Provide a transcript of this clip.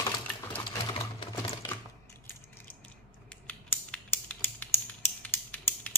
(no speech)